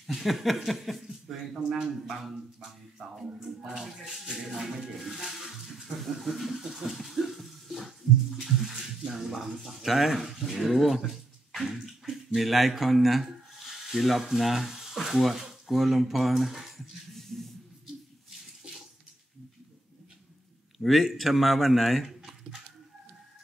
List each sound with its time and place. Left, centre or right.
0.0 s a sound: centre
1.6 s speech: right
3.0 s music: centre
4.9 s a sound: centre
8.7 s music: centre
9.8 s a sound: centre
12.4 s speech: centre
18.6 s bathtub: right
20.8 s speech: centre